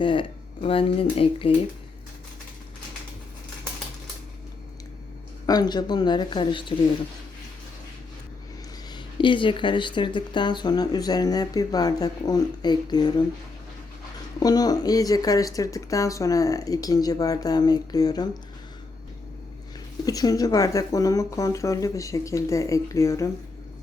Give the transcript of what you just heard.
Vanilin ekleyip önce bunları karıştırıyorum. İyice karıştırdıktan sonra üzerine bir bardak un ekliyorum. Unu iyice karıştırdıktan sonra ikinci bardağımı ekliyorum. Üçüncü bardak unumu kontrollü bir şekilde ekliyorum.